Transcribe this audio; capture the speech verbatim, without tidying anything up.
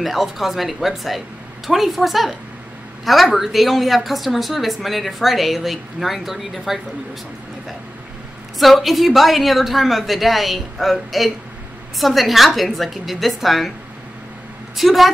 The e l f Cosmetic website twenty-four seven. However, they only have customer service Monday to Friday, like nine thirty to five thirty or something like that. So if you buy any other time of the day, uh, it, something happens like it did this time, too bad.